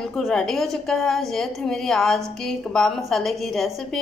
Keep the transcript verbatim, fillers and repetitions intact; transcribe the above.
बिल्कुल रेडी हो चुका है। ये थी मेरी आज की कबाब मसाले की रेसिपी।